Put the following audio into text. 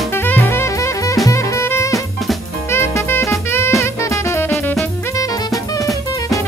(no speech)